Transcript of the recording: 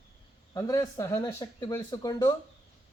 ಅಂದರೆ ಸಹನ ಶಕ್ತಿ ಬೆಳೆಸಿಕೊಂಡು.